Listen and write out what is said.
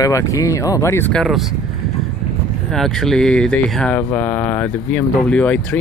Aquí, oh, varios carros. Actually, they have the BMW i3.